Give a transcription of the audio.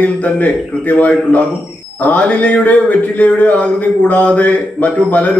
തന്നെ കൃത്യമായിട്ടുണ്ടാകും. ആലിലയുടെ വെറ്റിലയുടെ ആകൃതി കൂടാതെ മറ്റു പല